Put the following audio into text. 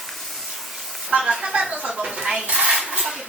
아빠가 사다 줘서 너무 다행이다.